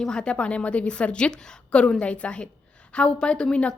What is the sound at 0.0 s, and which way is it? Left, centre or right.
A woman's voice, centre.